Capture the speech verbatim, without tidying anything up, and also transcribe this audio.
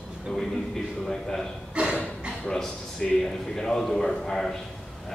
But we need people like that for us to see, and if we can all do our part.